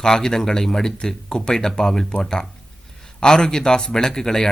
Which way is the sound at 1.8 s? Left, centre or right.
Centre.